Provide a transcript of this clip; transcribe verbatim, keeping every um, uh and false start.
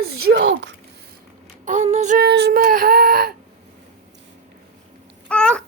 Yok. Anladınız mı? Ah.